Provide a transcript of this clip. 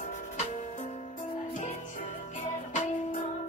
I need to get away from.